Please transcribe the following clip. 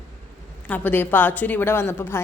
അപ്പോൾ ദേ പാച്ചുവിന് ഇവിടെ വന്നപ്പോൾ.